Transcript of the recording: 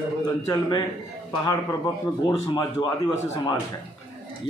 अंचल में पहाड़ पर्वत में गोंड समाज जो आदिवासी समाज है।